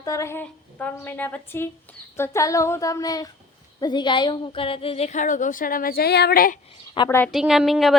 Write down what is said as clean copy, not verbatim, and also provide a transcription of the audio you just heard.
તો રહે 3 મહિના પછી. તો ચાલો, હું તમને બધી ગાયો શું કરે તે દેખાડો. ગૌશાળામાં જઈએ આપણે. આપણા ટીંગા મીંગા.